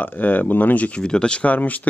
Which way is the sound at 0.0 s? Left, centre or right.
Left.